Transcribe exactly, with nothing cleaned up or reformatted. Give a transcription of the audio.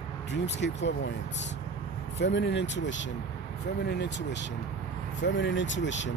Dreamscape clairvoyance, feminine intuition, feminine intuition, feminine intuition.